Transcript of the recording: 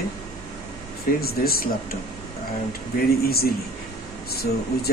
Fix this laptop and very easily. So we